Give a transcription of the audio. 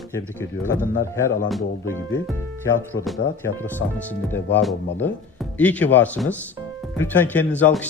Tebrik ediyorum. Kadınlar her alanda olduğu gibi tiyatroda da, tiyatro sahnesinde de var olmalı. İyi ki varsınız. Lütfen kendinizi alkışlayın.